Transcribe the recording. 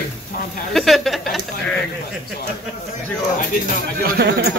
Tom Patterson. I declined your request. I'm sorry. I didn't know. I didn't know.